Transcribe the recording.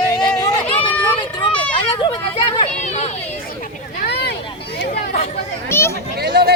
ધ્રુમિત, ધ્રુમિત, ધ્રુમિત, આયા ધ્રુમિત, આગળ.